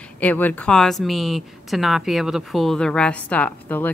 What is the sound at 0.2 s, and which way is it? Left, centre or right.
A woman's voice, centre.